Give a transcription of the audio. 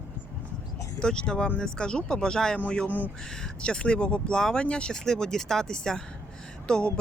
Точно вам не скажу. Побажаємо йому щасливого плавання, щасливо дістатися того.